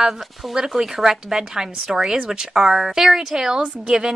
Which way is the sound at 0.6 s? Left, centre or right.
Centre.